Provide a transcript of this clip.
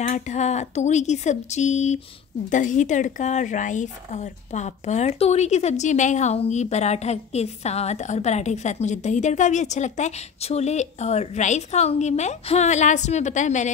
पराठा, तोरी की सब्जी, दही तड़का, राइस और पापड़। तोरी की सब्जी मैं खाऊंगी पराठा के साथ, और पराठे के साथ मुझे दही तड़का भी अच्छा लगता है। छोले और राइस खाऊंगी मैं। हाँ, लास्ट में पता है मैंने।